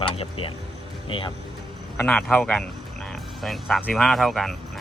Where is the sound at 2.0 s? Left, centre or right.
Centre.